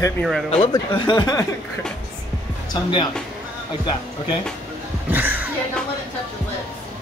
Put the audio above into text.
Hit me right away. I love the Tongue down, like that, okay? Yeah, don't let it touch your lips.